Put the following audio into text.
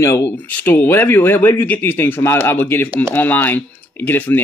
Store, wherever you get these things from, I will get it from online and get it from there.